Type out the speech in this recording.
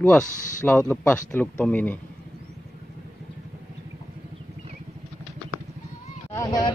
Luas laut lepas Teluk Tomini.